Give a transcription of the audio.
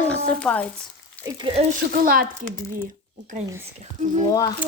Розсипається. Шоколадки дві українських. Во.